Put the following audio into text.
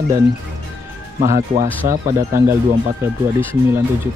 Dan Maha Kuasa pada tanggal 24 Februari 970.